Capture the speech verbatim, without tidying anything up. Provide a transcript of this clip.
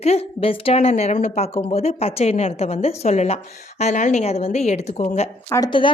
பெஸ்ட்டான நிறம்னு பார்க்கும்போது பச்சை நிறத்தை வந்து சொல்லலாம். அதனால் நீங்கள் அதை வந்து எடுத்துக்கோங்க. அடுத்ததாக.